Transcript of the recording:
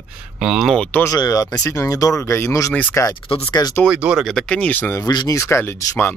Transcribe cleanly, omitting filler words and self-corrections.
Ну, тоже относительно недорого и нужно искать. Кто-то скажет: ой, дорого. Да, конечно, вы же не искали дешман.